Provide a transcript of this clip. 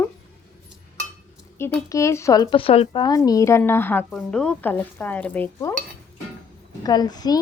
ಇದಕ್ಕೆ ಸ್ವಲ್ಪ ಸ್ವಲ್ಪ ನೀರನ್ನು ಹಾಕ್ಕೊಂಡು ಕಲಿಸ್ತಾ ಇರಬೇಕು. ಕಲಸಿ.